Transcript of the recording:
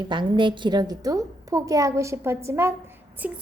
막내 기러기도 포기하고 싶었지만.